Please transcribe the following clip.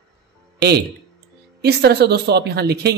A। इस तरह से दोस्तों आप यहाँ लिखेंगे।